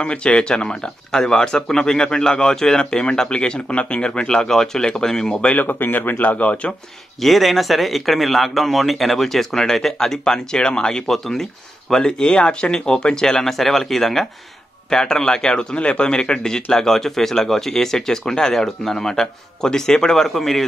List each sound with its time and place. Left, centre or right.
0.0 s speech: left; by 2.8 s centre
2.8 s speech: left
4.4 s speech: left
5.6 s speech: left
6.1 s speech: left
7.2 s speech: centre; by 11.1 s left
11.1 s speech: centre
11.9 s speech: left
13.5 s speech: centre
14.9 s speech: left
15.7 s speech: left
16.7 s speech: centre
20.2 s speech: centre